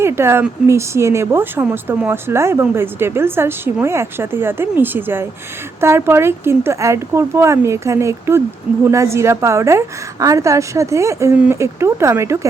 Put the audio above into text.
এটা মিশিয়ে নেব, সমস্ত মশলা এবং ভেজিটেবলস আর সিমই একসাথে যাতে মিশে যায়। তারপরে কিন্তু অ্যাড করব আমি এখানে একটু ভুনা জিরা পাউডার আর তার সাথে একটু টমেটো।